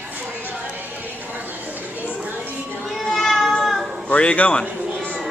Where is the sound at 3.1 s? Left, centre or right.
Centre.